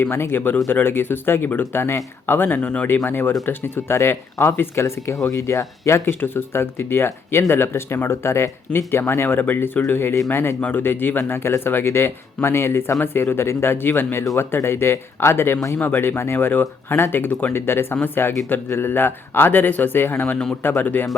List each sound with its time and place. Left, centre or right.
0.0 s speech: left
4.8 s speech: left
6.1 s speech: left
10.6 s speech: left